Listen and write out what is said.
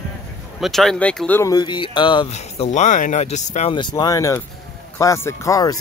I'm gonna try and make a little movie of the line. I just found this line of classic cars.